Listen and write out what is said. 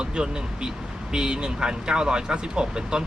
รถยนต์1ปี ปี 1996 เป็นต้น